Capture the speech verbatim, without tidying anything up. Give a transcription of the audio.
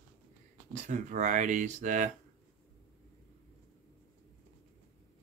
Different varieties there.